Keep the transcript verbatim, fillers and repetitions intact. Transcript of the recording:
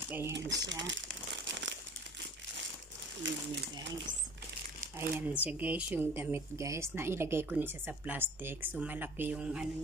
Ayan siya. Tingnan niyo guys. Ayan siya guys, yung damit guys. Nailagay ko na siya sa plastic. So malaki yung ano.